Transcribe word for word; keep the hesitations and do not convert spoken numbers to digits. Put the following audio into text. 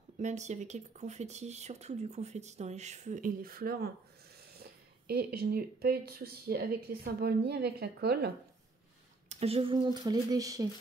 Même s'il y avait quelques confettis, surtout du confetti dans les cheveux et les fleurs. Et je n'ai pas eu de soucis avec les symboles ni avec la colle. Je vous montre les déchets.